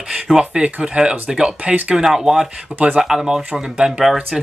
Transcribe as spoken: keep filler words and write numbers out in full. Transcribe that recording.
who I fear could hurt us. They've got pace going out wide with players like Adam Armstrong and Ben Brereton.